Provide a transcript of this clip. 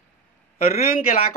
រឿងកីឡា